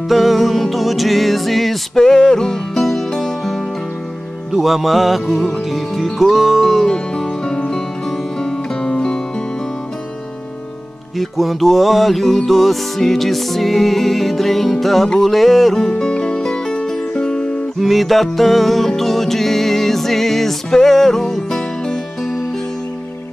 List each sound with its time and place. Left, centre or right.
0.1 s music: centre
4.6 s music: centre
6.9 s music: centre
11.1 s music: centre
15.8 s music: centre
17.7 s music: centre